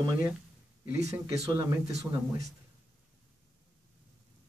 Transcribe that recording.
Y le dicen que solamente es una muestra.